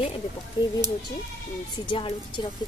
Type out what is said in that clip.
ଏବେ ପକେଇବି ହେଉଛି ସିଝା ଆଳୁ କିଛି ରଖି।